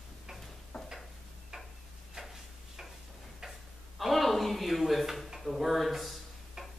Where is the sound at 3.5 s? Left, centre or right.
Centre.